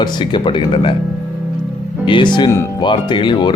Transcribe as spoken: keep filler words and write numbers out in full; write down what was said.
விமர்சிக்கப்படுகின்றன. இயேசுவின் வார்த்தைகளில் ஒரு